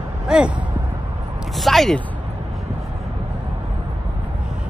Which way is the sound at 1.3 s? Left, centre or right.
Centre.